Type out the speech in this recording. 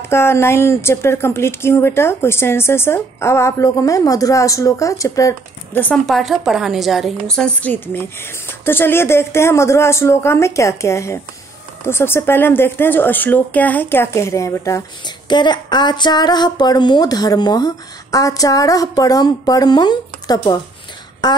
आपका 9 chapter complete की हूँ बेटा, क्वेश्चन आंसर सब। अब आप लोगों को मैं मधुरा श्लोका चैप्टर दसम पाठ पढ़ाने जा रही हूँ संस्कृत में। तो चलिए देखते हैं मधुरा श्लोका में क्या क्या है। तो सबसे पहले हम देखते हैं जो श्लोक क्या है, क्या कह रहे हैं बेटा। कह रहे हैं आचारः परमो धर्मः आचारः परमं तपः।